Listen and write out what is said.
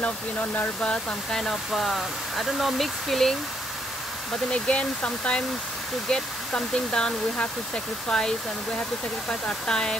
Of nervous. I'm kind of, I don't know, mixed feeling. But then again, sometimes to get something done, we have to sacrifice, and we have to sacrifice our time.